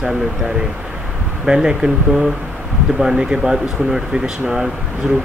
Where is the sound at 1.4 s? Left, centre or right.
Centre.